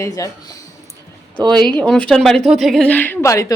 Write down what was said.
যায়। তো এই অনুষ্ঠান বাড়িতেও থেকে যায়, বাড়িতেও।